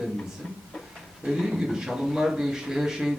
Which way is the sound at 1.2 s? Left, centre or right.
Centre.